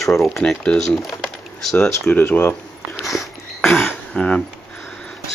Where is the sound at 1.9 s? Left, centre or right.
Left.